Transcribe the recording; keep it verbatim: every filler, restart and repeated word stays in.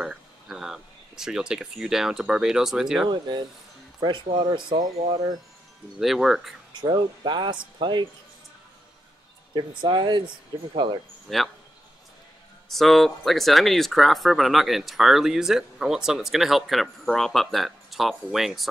Um, I'm sure you'll take a few down to Barbados with you. You know it, man. Freshwater, saltwater. They work. Trout, bass, pike. Different size, different color. Yep. So, like I said, I'm gonna use craft fir, but I'm not gonna entirely use it. I want something that's gonna help kind of prop up that top wing. So